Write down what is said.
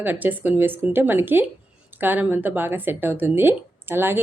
Cut చేసుకుని వేసుకుంటే మనకి కారం అంతా బాగా సెట్ అవుతుంది. అలాగే.